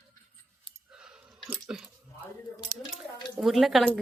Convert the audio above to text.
உருளைக்கிழங்கு.